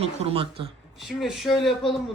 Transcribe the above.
Kurmakta. Şimdi şöyle yapalım.